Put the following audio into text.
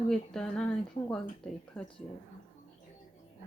하겠다. 나는 신고하겠다. 이카지.